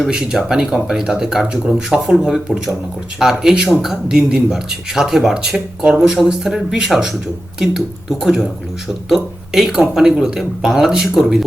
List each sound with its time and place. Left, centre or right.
0.1 s speech: centre
8.2 s speech: centre